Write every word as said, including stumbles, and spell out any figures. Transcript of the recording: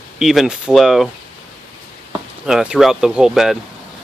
Even flow uh, throughout the whole bed.